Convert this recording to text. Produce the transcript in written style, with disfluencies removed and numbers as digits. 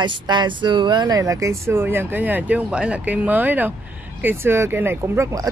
Star xưa á, này là cây xưa nha cả nhà, chứ không phải là cây mới đâu. Cây xưa, cây này cũng rất là ít.